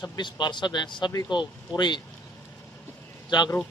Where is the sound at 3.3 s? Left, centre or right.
Left.